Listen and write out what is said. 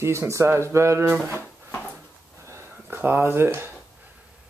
Decent sized bedroom, closet.